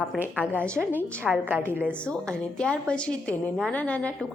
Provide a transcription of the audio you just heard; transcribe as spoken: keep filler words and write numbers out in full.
આપણે આ ગાજરની છાલ કાઢી લેશું અને ત્યાર પછી તેને નાના નાના ટુકડા.